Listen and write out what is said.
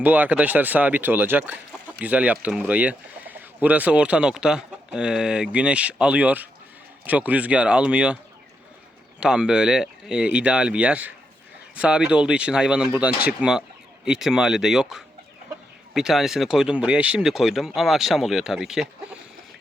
Bu arkadaşlar sabit olacak. Güzel yaptım burayı. Burası orta nokta. Güneş alıyor. Çok rüzgar almıyor. Tam böyle ideal bir yer. Sabit olduğu için hayvanın buradan çıkma ihtimali de yok. Bir tanesini koydum buraya. Şimdi koydum ama akşam oluyor tabii ki.